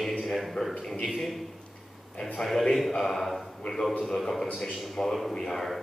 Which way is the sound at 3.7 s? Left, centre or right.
Centre.